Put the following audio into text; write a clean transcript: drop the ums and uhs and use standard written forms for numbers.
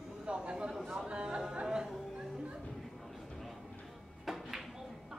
咁就講得都啱啦。我唔。